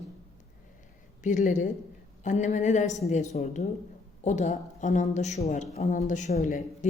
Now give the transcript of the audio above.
Birileri anneme ne dersin diye sordu. O da ananda şu var, ananda şöyle.